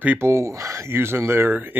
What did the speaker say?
People using their